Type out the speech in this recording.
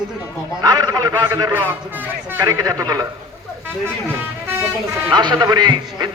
ನಾವರದ ವಿಭಾಗದಲ್ಲೂ ಕರೆಗೆ ಜತ್ತುಲ್ಲ. ನಾಶದ ಬರಿ.